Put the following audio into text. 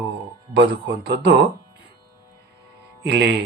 ಬದುಕುವಂಥದ್ದು ಇಲ್ಲಿ.